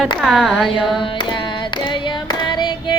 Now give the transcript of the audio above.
થાય. જય મારે.